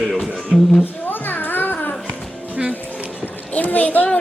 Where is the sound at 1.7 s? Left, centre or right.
Left.